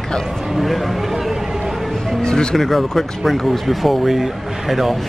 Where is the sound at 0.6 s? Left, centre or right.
Centre.